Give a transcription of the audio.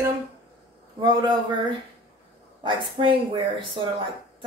Them rolled over like spring wear, sort of like.